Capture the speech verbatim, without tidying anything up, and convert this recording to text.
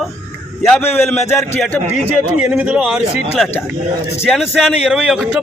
యాభై వేల మెజారిటీ అట, బీజేపీ ఎనిమిదిలో ఆరు సీట్లు అట, జనసేన ఇరవై ఒకటిలో.